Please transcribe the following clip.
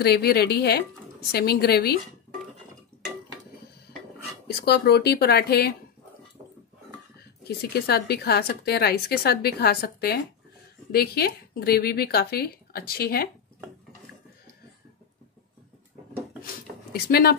Gravy ready है, semi gravy. इसको आप रोटी पराठे किसी के साथ भी खा सकते हैं, राइस के साथ भी खा सकते हैं। देखिए ग्रेवी भी काफ़ी अच्छी है। इसमें ना।